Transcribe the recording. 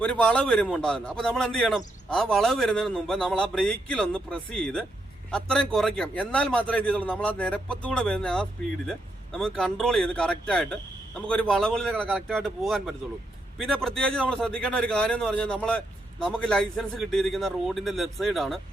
ഒരു വളവ് വരുമ്പോൾ ഉണ്ടാകുന്നത്. അപ്പൊ നമ്മൾ എന്ത് ചെയ്യണം? ആ വളവ് വരുന്നതിന് മുമ്പ് നമ്മൾ ആ ബ്രേക്കിലൊന്ന് പ്രസ് ചെയ്ത് അത്രയും കുറയ്ക്കാം. എന്നാൽ മാത്രമേ എന്ത് ചെയ്തുള്ളൂ, നമ്മൾ ആ നിരപ്പത്തൂടെ വരുന്ന ആ സ്പീഡിൽ നമുക്ക് കൺട്രോൾ ചെയ്ത് കറക്റ്റായിട്ട് നമുക്കൊരു വളവുകളിൽ കറക്റ്റായിട്ട് പോകാൻ പറ്റത്തുള്ളൂ. പിന്നെ പ്രത്യേകിച്ച് നമ്മൾ ശ്രദ്ധിക്കേണ്ട ഒരു കാര്യം എന്ന് പറഞ്ഞാൽ നമുക്ക് ലൈസൻസ് കിട്ടിയിരിക്കുന്ന റോഡിന്റെ ലെഫ്റ്റ് സൈഡാണ്.